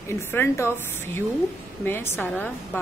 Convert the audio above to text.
In front of you मैं सारा।